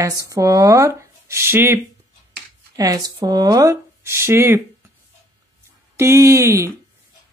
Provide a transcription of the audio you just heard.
S for sheep. S for sheep. T.